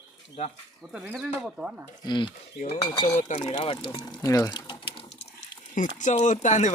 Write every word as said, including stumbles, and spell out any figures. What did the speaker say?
మొత్తం రెండు రెండు పోతావా అన్న? ఉమ్. అయ్యో, ఉచ్చబోతుంది రా పట్టు. ఇదిగో. ఉచ్చబోతుంది.